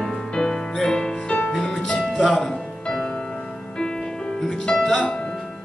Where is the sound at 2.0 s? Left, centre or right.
Centre.